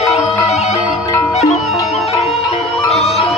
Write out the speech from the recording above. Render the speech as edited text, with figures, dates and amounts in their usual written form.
(no speech)